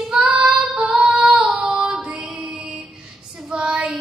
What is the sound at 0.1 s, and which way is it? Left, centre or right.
Child singing, centre.